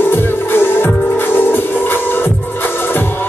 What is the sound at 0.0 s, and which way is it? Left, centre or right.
Music, left.